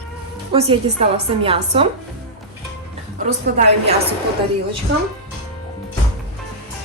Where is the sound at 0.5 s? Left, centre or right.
Centre.